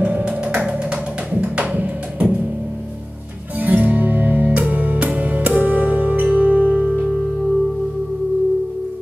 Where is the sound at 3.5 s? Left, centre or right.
Right.